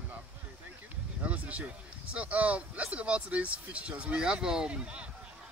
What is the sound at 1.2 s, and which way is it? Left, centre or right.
Speech, centre.